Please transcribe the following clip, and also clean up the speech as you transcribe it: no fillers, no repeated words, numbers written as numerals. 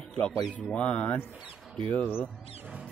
Clockwise 1 2।